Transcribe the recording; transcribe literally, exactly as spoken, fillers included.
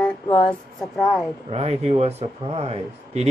Was surprised. Right, he was surprised. Did